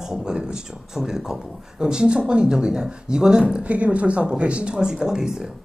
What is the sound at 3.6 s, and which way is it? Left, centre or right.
Speech, right.